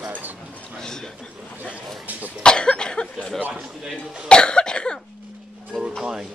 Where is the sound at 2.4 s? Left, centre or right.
Left.